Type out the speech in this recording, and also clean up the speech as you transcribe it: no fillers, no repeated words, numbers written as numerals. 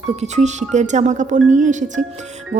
কিছুই শীতের জামা কাপড় নিয়ে এসেছি।